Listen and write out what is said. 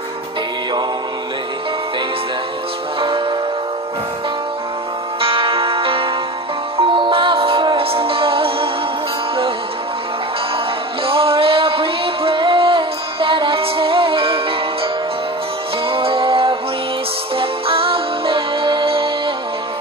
The only things that's right. My first love, your every breath that I take, your every step I make.